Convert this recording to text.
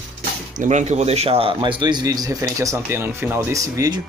Lembrando que eu vou deixar mais dois vídeos referentes a essa antena no final desse vídeo.